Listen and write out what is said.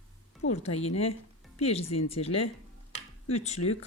Burada yine bir zincirle üçlüyü.